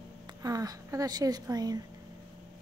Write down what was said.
Ah, I thought she was playing.